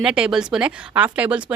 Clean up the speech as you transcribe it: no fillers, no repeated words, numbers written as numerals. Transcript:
Table స్పూనే, half table spoon.